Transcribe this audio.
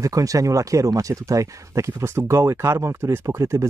Wykończeniu lakieru. Macie tutaj taki po prostu goły karbon, który jest pokryty.